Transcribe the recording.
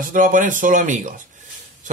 Nosotros vamos a poner solo amigos.